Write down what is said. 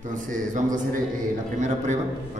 Entonces vamos a hacer la primera prueba.